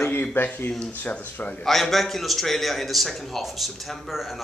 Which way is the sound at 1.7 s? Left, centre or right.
Centre.